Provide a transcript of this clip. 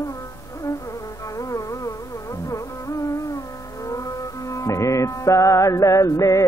నే తాళలే.